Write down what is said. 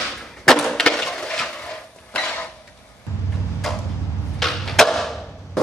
(no speech)